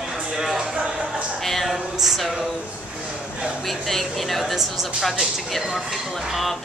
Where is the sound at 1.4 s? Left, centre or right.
Centre.